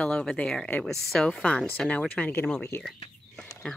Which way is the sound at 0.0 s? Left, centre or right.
Centre.